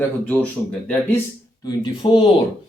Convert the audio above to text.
দেখো জোড় সংখ্যা, that is 24।